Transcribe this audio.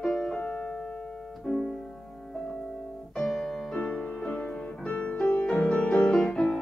(no speech)